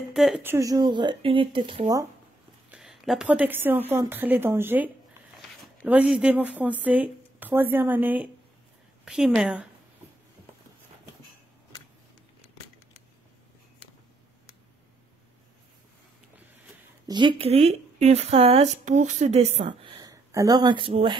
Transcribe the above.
Toujours unité 3, la protection contre les dangers, l'oasis des mots français, troisième année primaire. J'écris une phrase pour ce dessin. Alors, نكتبوا.